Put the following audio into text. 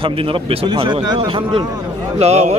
حامدين ربي سبحانه. الحمد لله. لا.